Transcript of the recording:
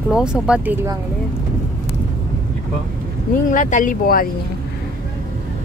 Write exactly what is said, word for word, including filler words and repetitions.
க்ளோஸ்அப்பாக தெரிவாங்களே. இப்போ நீங்களா தள்ளி போகாதீங்க.